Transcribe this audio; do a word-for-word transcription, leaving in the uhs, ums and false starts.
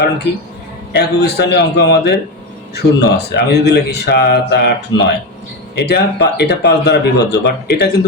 কারণ কি? একক স্থানীয় অঙ্ক আমাদের শূন্য আছে। আমি যদি লিখি সাত আট নয়, এটা এটা পাঁচ দ্বারা বিভাজ্য, বাট এটা কিন্তু।